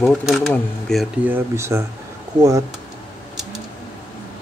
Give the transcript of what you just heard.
Bawah teman-teman, biar dia bisa kuat.